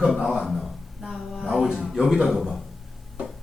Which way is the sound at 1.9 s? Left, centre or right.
Centre.